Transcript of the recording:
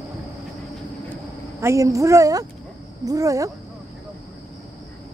아, 얘 물어요? 물어요?